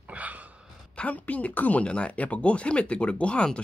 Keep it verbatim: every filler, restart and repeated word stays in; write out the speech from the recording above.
単品で食うもんじゃない。やっぱご、せめてこれご飯と。